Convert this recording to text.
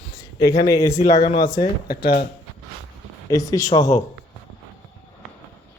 এখানে এসি লাগানো আছে, একটা এসি সহ।